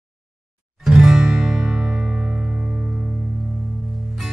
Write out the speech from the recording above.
(no speech)